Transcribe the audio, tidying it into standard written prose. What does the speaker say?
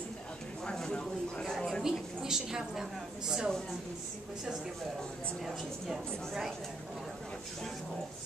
We believe in that, and we should have that. So. Let's just give it a Right. Truthful.